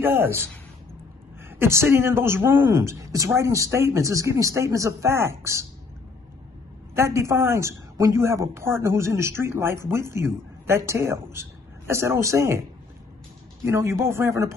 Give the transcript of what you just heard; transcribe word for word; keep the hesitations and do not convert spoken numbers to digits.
Does. It's sitting in those rooms. It's writing statements. It's giving statements of facts. That defines when you have a partner who's in the street life with you. That tells. That's that old saying. You know, you both ran from the